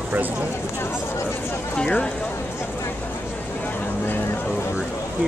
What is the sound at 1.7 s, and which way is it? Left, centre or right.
Speech, left.